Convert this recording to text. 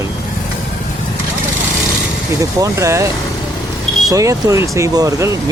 இது போன்ற சுய தொழில் செய்பவர்கள்.